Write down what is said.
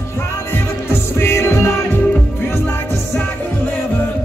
I live at the speed of light, feels like the cycle never.